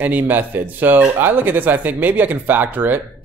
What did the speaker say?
Any method. So I look at this, I think maybe I can factor it.